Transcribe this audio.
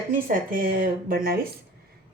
ચટણી સાથે બનાવીશ.